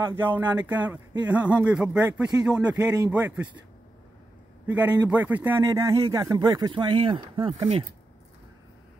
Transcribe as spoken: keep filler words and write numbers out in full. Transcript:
John down the country. He's hungry for breakfast. He's wanting if he had any breakfast. You got any breakfast down there? Down here? You got some breakfast right here. Huh? Come here.